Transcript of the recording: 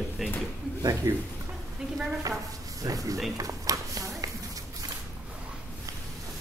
Thank you. Thank you. Thank you very much, Bob. Thank you. Thank you. All right.